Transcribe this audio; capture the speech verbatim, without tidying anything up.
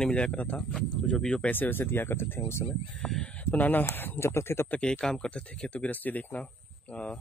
मिल जाया करता था, तो जो भी जो पैसे वैसे दिया करते थे उस समय। तो नाना जब तक थे तब तक यही काम करते थे, खेतों की रस्सी देखना। आ,